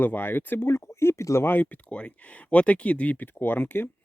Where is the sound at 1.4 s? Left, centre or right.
Left.